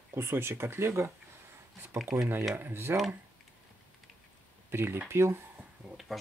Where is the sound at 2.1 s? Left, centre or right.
Right.